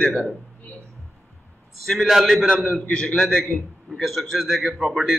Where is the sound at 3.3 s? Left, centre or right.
Centre.